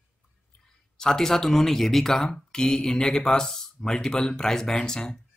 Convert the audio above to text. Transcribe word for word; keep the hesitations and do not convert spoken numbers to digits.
साथ ही साथ उन्होंने ये भी कहा कि इंडिया के पास multiple price bands हैं।